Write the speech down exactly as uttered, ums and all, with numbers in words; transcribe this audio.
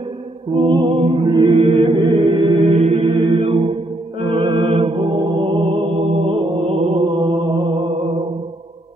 του μνημείου Εβώα.